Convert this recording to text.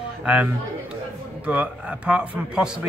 But apart from possibly